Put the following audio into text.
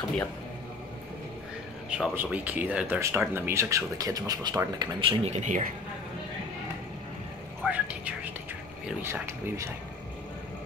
Come in. So that was a wee cue there. They're starting the music, so the kids must be starting to come in soon. You can hear. Where's the teachers? Teacher. Wait a wee second, wait a wee second.